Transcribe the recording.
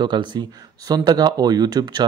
కలిసి సొంతగా ఓ యూట్యూబ్